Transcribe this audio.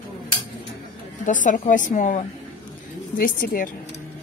До 48-го. 200 лир.